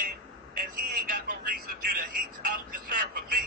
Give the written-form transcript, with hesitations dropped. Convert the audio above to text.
And he ain't got no reason to do that. He's out of concern for me.